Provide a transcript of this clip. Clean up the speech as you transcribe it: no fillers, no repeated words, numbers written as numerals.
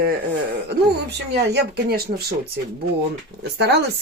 Ну, в общем, я, звісно, в шоці, бо старалась.